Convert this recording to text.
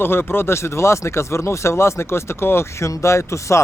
Продаж від власника звернувся власник ось такого Hyundai Tucson.